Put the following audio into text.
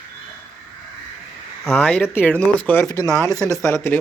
1700 square feet 4 saint സ്ഥലത്തിൽ.